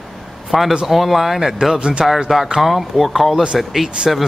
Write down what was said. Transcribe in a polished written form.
Find us online at dubsandtires.com or call us at 877-472-0000.